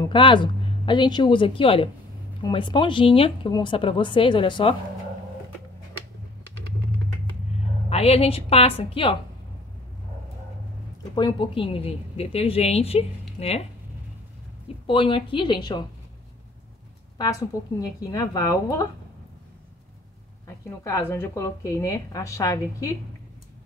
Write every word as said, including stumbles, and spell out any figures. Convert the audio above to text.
No caso, a gente usa aqui, olha, uma esponjinha, que eu vou mostrar pra vocês, olha só. Aí a gente passa aqui, ó. Eu ponho um pouquinho de detergente, né? E ponho aqui, gente, ó. Passo um pouquinho aqui na válvula. Aqui no caso, onde eu coloquei, né, a chave aqui.